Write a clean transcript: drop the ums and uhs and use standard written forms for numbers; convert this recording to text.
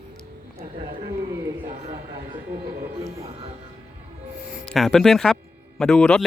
เพื่อนๆครับ มาดูรถ